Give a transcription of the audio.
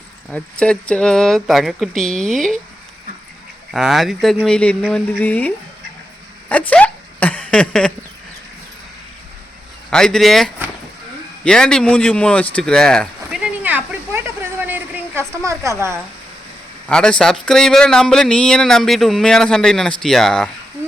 அச்சச்சோ தங்கக்குட்டி, ஆதி தங்கமயில் என்ன வந்தது? அச்சா ஆயித்திரியே, ஏன்டி மூஞ்சி மூணு வச்சுட்டுக்கிற? பின்ன நீங்க அப்படி போயிட்டு அப்புறம் இது பண்ணியிருக்கிறீங்க, கஷ்டமா இருக்காதா? அட சப்ஸ்கிரைபரை நம்பல, நீ என்ன நம்பிட்டு உண்மையான சண்டை நினச்சிட்டியா?